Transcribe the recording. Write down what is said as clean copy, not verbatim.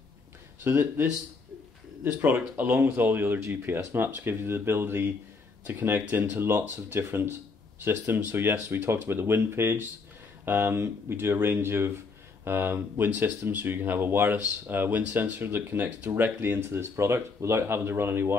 So this product, along with all the other GPSMAPs, gives you the ability to connect into lots of different systems. So yes, we talked about the wind page. We do a range of wind systems, so you can have a wireless wind sensor that connects directly into this product without having to run any